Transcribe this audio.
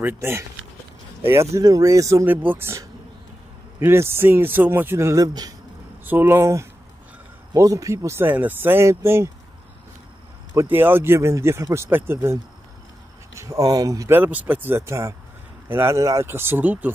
Everything. Hey, after you done read so many books, you done seen so much, you done lived so long. Most of the people saying the same thing, but they are giving different perspective and better perspectives at times. And I salute them.